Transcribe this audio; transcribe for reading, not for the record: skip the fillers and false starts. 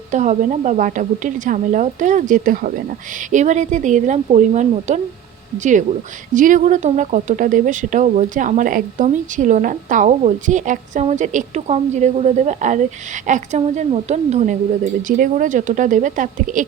হবে না বা বাটাবুটির ঝামেলাতে যেতে হবে না। এবার এতে দিয়ে দিলাম পরিমাণ মতন জিরে গুঁড়ো। জিরে গুঁড়ো তোমরা কতটা দেবে সেটাও বলছি, আমার একদমই ছিল না, তাও বলছি 1 চামচের একটু কম জিরে গুঁড়ো দেবে আর 1 চামচের মতন ধনে গুঁড়ো দেবে। জিরে গুঁড়ো যতটা দেবে তার থেকে।